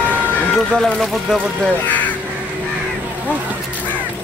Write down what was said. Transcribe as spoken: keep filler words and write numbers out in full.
কিন্তু চলে গেল বুদ্ধে বুদ্ধে।